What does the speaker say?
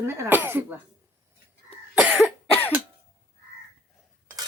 Ra sik ba.